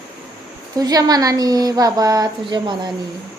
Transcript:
तुझ्या मनाने बाबा, तुझ्या मनाने.